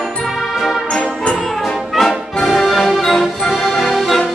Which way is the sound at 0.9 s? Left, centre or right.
Left.